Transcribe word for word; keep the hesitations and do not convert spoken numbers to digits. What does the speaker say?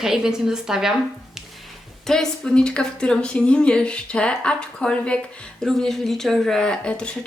Więc ją zostawiam. To jest spódniczka, w którą się nie mieszczę, aczkolwiek również liczę, że troszeczkę